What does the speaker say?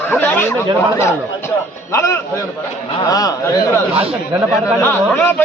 400.